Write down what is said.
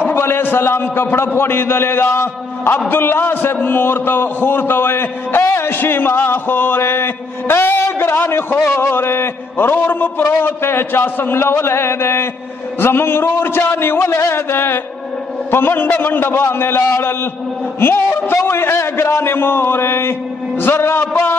علیہ السلام کپڑا پوڑی دلے دا۔ عبداللہ سے مور تو خور تو اے شیما خورے، اے گران خورے، رور مو پروتے چا سملولے دے، زمونږ رور چا نیولے دے۔ په منډه منډه باندې لاړل۔ مور ته وی اے ګران مورې، ذرا پا۔